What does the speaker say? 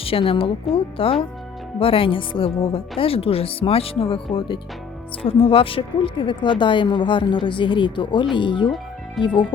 Згущене молоко та варення сливове теж дуже смачно виходить. Сформувавши кульки, викладаємо в гарно розігріту олію і вогонь.